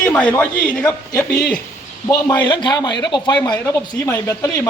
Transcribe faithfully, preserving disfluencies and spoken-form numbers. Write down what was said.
ใหม่ร้อยยี่นะครับ FB เบาะใหม่หลังคาใหม่ ระบบไฟใหม่ ระบบสีใหม่ แบตเตอรี่ใหม่